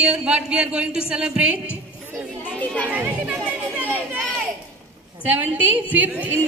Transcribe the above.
Year what we are going to celebrate? 75th.